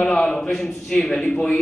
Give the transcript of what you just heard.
ఆ లొకేషన్ నుంచి వెళ్ళిపోయి.